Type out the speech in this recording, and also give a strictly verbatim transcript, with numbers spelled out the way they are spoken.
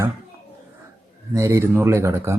നേരെ ഇരുന്നൂറിലേക്ക് കടക്കാം.